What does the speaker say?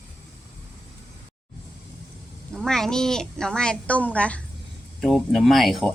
หน่อไม้นี่ หน่อไม้ต้มกะ ต้มหน่อไม้เขา